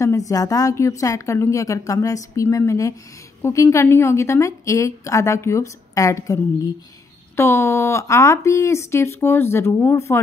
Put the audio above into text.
तो मैं ज़्यादा क्यूब्स ऐड कर लूँगी, अगर कम रेसिपी में मैंने कुकिंग करनी होगी तो मैं एक आधा क्यूब्स ऐड करूँगी। तो आप भी इस टिप्स को ज़रूर फॉलो।